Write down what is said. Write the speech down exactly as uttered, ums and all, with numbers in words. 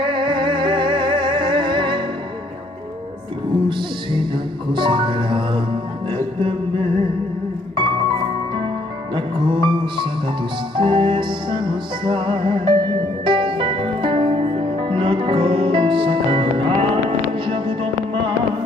Tu sei una cosa grande per me, una cosa che tu stessa non sai, una cosa che non hai già avuto mai.